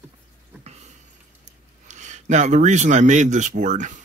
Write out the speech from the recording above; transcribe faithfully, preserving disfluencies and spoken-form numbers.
Now, the reason I made this board